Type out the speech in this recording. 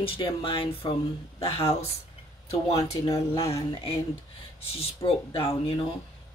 Their mind from the house to wanting her land, and she just broke down, you know.